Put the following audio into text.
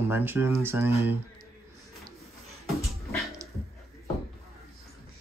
Mentions, any?